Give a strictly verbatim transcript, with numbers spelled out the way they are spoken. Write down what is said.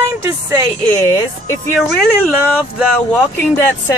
To say is, if you really love the Walking Dead.